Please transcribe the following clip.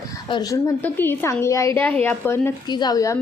अर्जुन म्हणतो की चांगली आयडिया आहे, आपण नक्की जाऊया.